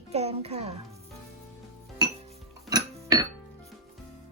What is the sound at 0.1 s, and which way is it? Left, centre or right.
Speech, centre.